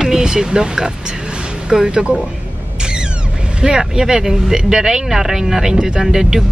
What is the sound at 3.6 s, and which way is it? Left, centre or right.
Speech, centre.